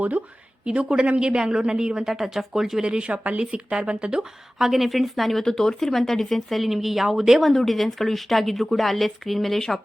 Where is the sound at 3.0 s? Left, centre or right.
Right.